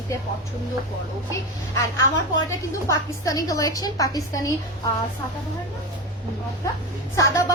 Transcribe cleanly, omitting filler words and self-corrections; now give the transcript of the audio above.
পছন্দ করো, ওকে? অ্যান্ড আমার পরাটা কিন্তু পাকিস্তানি কালেকশন, পাকিস্তানি সাদাবাহার না? সাদা।